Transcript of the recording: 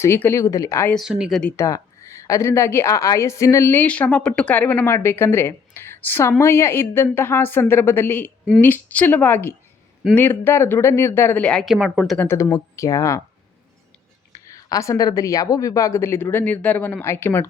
ಈ ಕಲಿಯುಗದಲ್ಲಿ ಆಯಸ್ಸು ನಿಗದಿತ. ಅದರಿಂದಾಗಿ ಆ ಆಯಸ್ಸಿನಲ್ಲೇ ಶ್ರಮಪಟ್ಟು ಕಾರ್ಯವನ್ನು ಮಾಡಬೇಕಂದ್ರೆ ಸಮಯ ಇದ್ದಂತಹ ಸಂದರ್ಭದಲ್ಲಿ ನಿಶ್ಚಲವಾಗಿ ನಿರ್ಧಾರ, ದೃಢ ನಿರ್ಧಾರದಲ್ಲಿ ಆಯ್ಕೆ ಮಾಡ್ಕೊಳ್ತಕ್ಕಂಥದ್ದು ಮುಖ್ಯ. ಆ ಸಂದರ್ಭದಲ್ಲಿ ಯಾವ ವಿಭಾಗದಲ್ಲಿ ದೃಢ ನಿರ್ಧಾರವನ್ನು ಆಯ್ಕೆ.